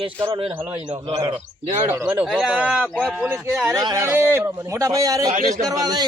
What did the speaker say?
Case કરવાનો એને હલવાઈ નાખો. લો હેડો. લે હેડો. મને ઉભો કરો. અલ્યા, કોઈ પોલીસ કે અરે સાહેબ, મોટા ભાઈ, અરે કેસ કરવા જાય.